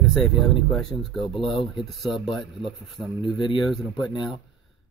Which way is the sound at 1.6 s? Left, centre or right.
Centre.